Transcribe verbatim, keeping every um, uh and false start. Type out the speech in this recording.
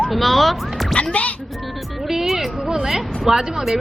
고마워. 안 돼! 우리 그거네? 마지막 네.